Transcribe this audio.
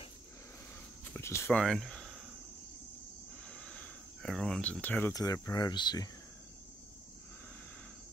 Which is fine. Everyone's entitled to their privacy.